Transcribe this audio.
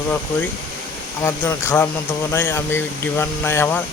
করি। আমার জন্য খারাপ মন্তব্য নাই, আমি ডিমান্ড নাই আমার।